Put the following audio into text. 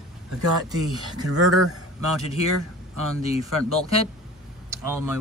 I've got the converter mounted here on the front bulkhead. All my